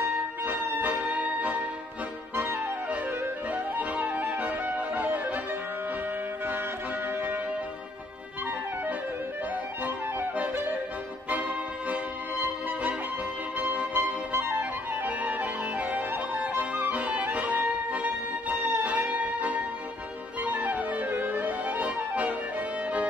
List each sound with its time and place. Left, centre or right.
0.1 s music: right
9.8 s music: right